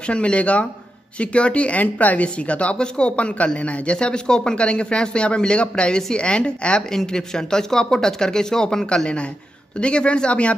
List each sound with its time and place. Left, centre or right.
0.0 s speech: left